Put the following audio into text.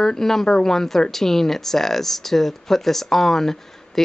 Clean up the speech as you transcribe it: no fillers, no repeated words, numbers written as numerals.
Number 113, it says, to put this on the